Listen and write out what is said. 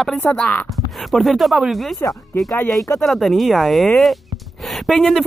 Prensa da. Por cierto, Pablo Iglesias, qué callaico te lo tenía, ¿eh? Peña, en